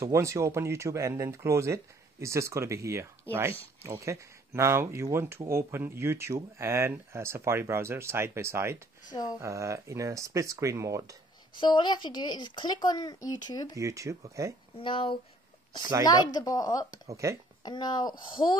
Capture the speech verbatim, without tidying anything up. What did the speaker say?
So once you open YouTube and then close it, it's just gonna be here, Yes. Right? Okay. Now you want to open YouTube and uh, Safari browser side by side, So, uh, in a split screen mode. So all you have to do is click on YouTube. YouTube, okay. Now slide, slide up. The bar up. Okay. And now hold.